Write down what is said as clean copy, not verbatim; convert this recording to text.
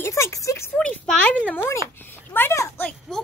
It's like 6:45 in the morning. He might have like woke.